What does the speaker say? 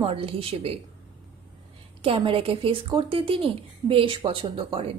Model হিসেবে। ক্যামেরাকে face করতে তিনি বেশ পছন্দ করেন।